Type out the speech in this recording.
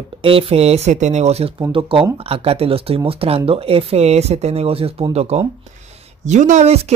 fstnegocios.com, acá te lo estoy mostrando, fstnegocios.com. Y una vez que